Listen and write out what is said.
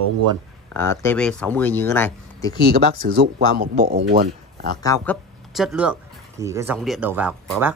Ổ nguồn TB60 như thế này thì khi các bác sử dụng qua một bộ nguồn cao cấp chất lượng thì cái dòng điện đầu vào của các bác.